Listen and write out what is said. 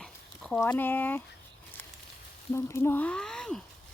ขอแน่ เบิ่งพี่น้อง